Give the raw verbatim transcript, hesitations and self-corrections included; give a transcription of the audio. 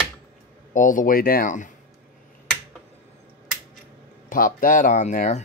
all the way down. Pop that on there.